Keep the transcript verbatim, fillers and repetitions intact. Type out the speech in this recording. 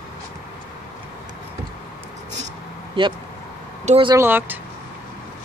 Yep. Doors are locked.